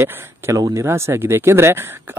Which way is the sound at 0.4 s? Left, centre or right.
Right.